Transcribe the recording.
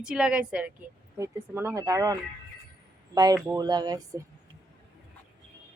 বিচি লাগাইছে আর কি, হইতেছে মনে হয় দারোয়ান বাইরের বউ লাগাইছে।